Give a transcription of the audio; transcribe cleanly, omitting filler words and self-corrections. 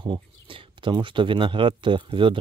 Потому что виноград ведра.